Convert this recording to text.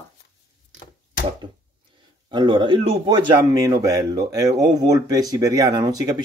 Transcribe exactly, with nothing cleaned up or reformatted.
Fatto. Allora, il lupo è già meno bello, è o volpe siberiana, non si capisce.